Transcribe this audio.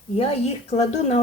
Я їх кладу на